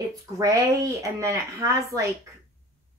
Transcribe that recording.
It's gray, and then it has like